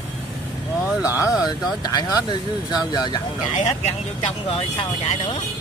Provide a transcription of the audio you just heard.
Thôi lỡ rồi cho chạy hết đi chứ sao giờ dặn được. Chạy hết găng vô trong rồi sao mà chạy nữa.